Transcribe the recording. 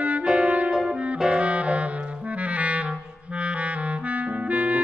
(no speech)